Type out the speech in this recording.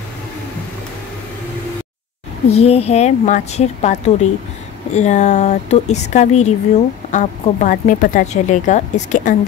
ये है माछेर पातुरी, तो इसका भी रिव्यू आपको बाद में पता चलेगा। इसके अंदर।